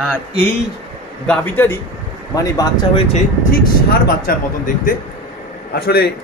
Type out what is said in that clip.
আর এই গাভীটারই মানে বাচ্চা হয়েছে ঠিক ষাঁড় বাচ্চার মতন দেখতে। আসলে।